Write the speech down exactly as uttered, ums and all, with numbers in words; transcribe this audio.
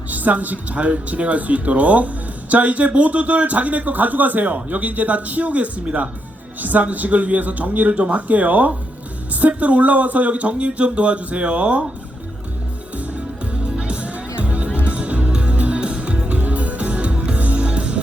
시상식 잘 진행할 수 있도록. 자, 이제 모두들 자기네 거 가져가세요. 여기 이제 다 치우겠습니다. 시상식을 위해서 정리를 좀 할게요. 스태프들 올라와서 여기 정리 좀 도와주세요.